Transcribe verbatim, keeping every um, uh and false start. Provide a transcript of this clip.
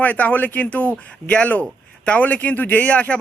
হয় তাহলে কিন্তু গেল, তাহলে কিন্তু যেই আশা।